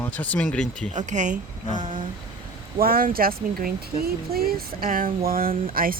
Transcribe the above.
Jasmine green tea. Okay. One jasmine green tea, please, and one ice.